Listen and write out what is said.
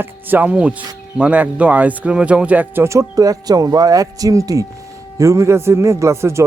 এক চামচ, মানে একদম আইসক্রিমের চামচ, এক চামচ, ছোট্ট এক চামচ বা এক চিমটি হিউমিক অ্যাসিড নিয়ে গ্লাসের জল।